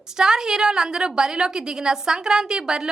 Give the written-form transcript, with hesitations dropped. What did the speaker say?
Star హీరోలందరూ బరిలోకి దిగిన సంక్రాంతి బరిలో.